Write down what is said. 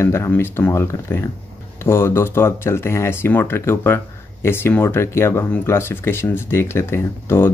अंदर हम इस्तेमाल करते हैं। तो दोस्तों अब चलते हैं एसी मोटर के ऊपर। एसी मोटर की अब हम क्लासिफिकेशन देख लेते हैं। तो।